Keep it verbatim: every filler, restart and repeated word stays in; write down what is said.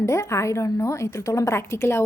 I don't know എത്രത്തോളം practical ആവും.